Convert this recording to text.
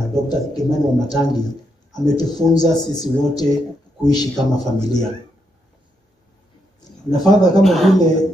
Dr. Kimani Wamatangi ametufunza sisi wote kuishi kama familia. Na Father, kama vile.